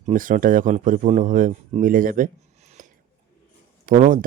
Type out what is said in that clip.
মিশ্রণটা যখন পরিপূর্ণভাবে মিলে যাবে, কোনো